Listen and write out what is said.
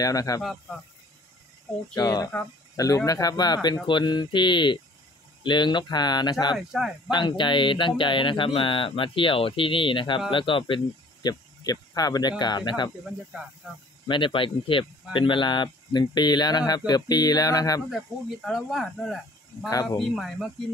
แล้วนะครับ ครับครับ โอเคนะครับ สรุปนะครับว่าเป็นคนที่เลิงนกทานะครับ ใช่ใช่ ตั้งใจนะครับมาเที่ยวที่นี่นะครับ แล้วก็เป็นเก็บภาพบรรยากาศนะครับ เก็บบรรยากาศครับ ไม่ได้ไปกรุงเทพเป็นเวลา1 ปีแล้วนะครับ เกือบปีแล้วนะครับ ตั้งแต่โควิดอาละวาดนั่นแหละมา ครับผม ปีใหม่มากิน